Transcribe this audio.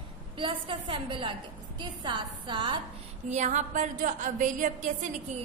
Plus का symbol आ गया। उसके साथ साथ यहाँ पर जो वैल्यू आप कैसे लिखेंगे?